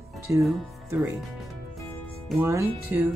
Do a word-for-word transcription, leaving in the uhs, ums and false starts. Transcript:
Two, three. One, two,